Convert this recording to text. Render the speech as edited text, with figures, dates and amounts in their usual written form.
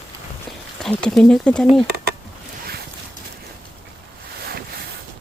ใครจะไปนึกกันจ้ะนี่